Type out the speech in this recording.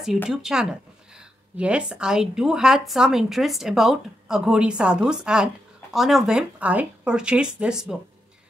YouTube channel. Yes, I do had some interest about Aghori Sadhus, and on a whim I purchased this book.